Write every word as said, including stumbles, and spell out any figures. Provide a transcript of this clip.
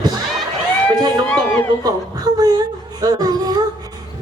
ไม่ใช่น้องกล่องลูกน้องกล่อง พ่อเมือง เออ ตายแล้ว